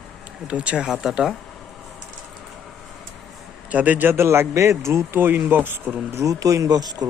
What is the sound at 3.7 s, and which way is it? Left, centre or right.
Speech, right.